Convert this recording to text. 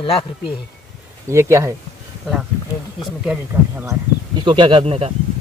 लाख रुपये है। ये क्या है? लाख रुपये, इसमें क्रेडिट कार्ड है हमारा। इसको क्या करने का?